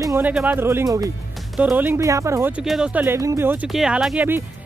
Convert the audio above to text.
होने के बाद रोलिंग होगी। तो रोलिंग भी यहाँ पर हो चुकी है दोस्तों, लेवलिंग भी हो चुकी है। हालांकि अभी